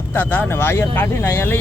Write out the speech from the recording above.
હતા અને વાયર કાઢીને અહીંયા લઈ.